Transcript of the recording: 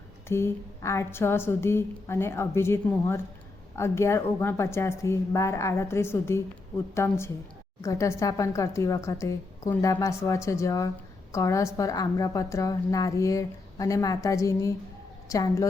થી 8:06 સુધી અને અભિજીત મુહૂર્ત 11:49થી 12:38 સુધી ઉત્તમ છે. ઘટસ્થાપન કરતી વખતે કુંડામાં સ્વચ્છ જળ, કળશ પર આમ્રપત્ર, નારિયેળ અને માતાજીની ચાંદલો.